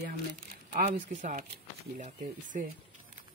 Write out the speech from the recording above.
हमने। अब इसके साथ मिलाते हैं इसे।